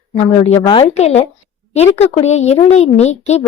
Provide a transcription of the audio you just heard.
நம்மளுடைய வாழ்க்கையில இருக்கக்கூடிய இருளை நீக்கி.